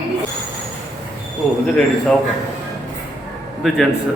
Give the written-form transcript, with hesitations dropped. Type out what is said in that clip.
ഓ, ഇത് ലേഡീസാ. ഓക്കെ, ഇത് ജെൻസ്.